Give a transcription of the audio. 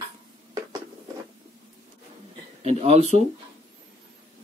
And also